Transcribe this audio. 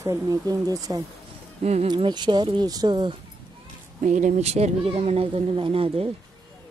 While making this mixture, we used to make the mixture விகிதம் பண்ணது கொஞ்சம் பயனாது.